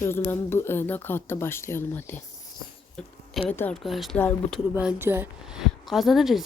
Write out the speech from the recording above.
O zaman bu knockout'ta başlayalım hadi. Evet arkadaşlar, bu turu bence kazanırız.